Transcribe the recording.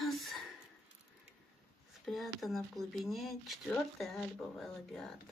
Спрятана в глубине четвертая альбовая лабиата.